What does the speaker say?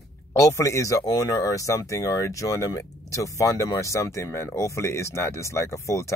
Hopefully he's an owner or something, or join them to fund them or something, man. Hopefully it's not just like a full-time.